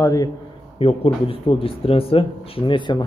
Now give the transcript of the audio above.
E o curbă destul de strânsă și nesemnalată.